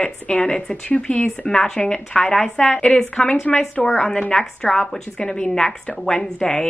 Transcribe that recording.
And it's a two-piece matching tie-dye set. It is coming to my store on the next drop, which is gonna be next Wednesday.